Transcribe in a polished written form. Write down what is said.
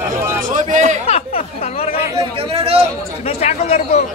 చిన్న చాకులు జరుపు.